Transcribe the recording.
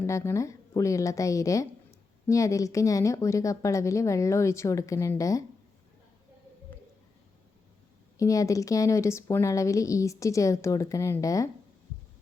ഉണ്ടാക്കണ പുളിയുള്ള തൈര്. ഇനി അതിലേക്ക് ഞാൻ ഒരു കപ്പ് അളവിൽ വെള്ളം ഒഴിച്ച് കൊടുക്കുന്നുണ്ട്. ഇനി അതിലേക്ക് ഞാൻ ഒരു സ്പൂൺ അളവിൽ ഈസ്റ്റ് ചേർത്ത് കൊടുക്കുന്നുണ്ട്.